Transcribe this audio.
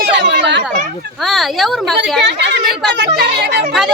ఎవరు మాకు?